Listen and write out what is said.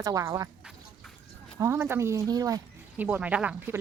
จะว้าวอ่ะ อ๋อ มันจะมีนี่ด้วย มีโบสถ์ใหม่ด้านหลังที่เป็น